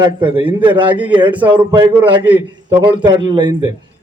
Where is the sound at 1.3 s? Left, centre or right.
Centre.